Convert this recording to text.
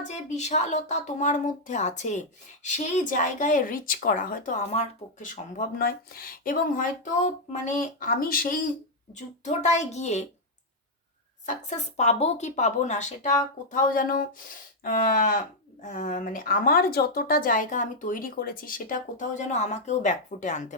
যে বিশালতা তোমার মধ্যে আছে, সেই জায়গায় রিচ করা হয়তো আমার পক্ষে সম্ভব নয় এবং হয়তো মানে আমি সেই যুদ্ধটায় গিয়ে সাকসেস পাবো কি পাবো না, সেটা কোথাও যেন মানে আমার যতটা জায়গা আমি তৈরি করেছি সেটা কোথাও যেন আমাকেও ব্যাকফুটে আনতে।